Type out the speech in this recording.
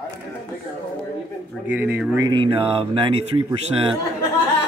We're getting a reading of 93%.